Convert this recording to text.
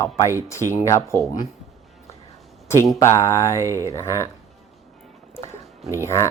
ไปทิ้งครับผม ทิ้งไป นะฮะ นี่ฮะ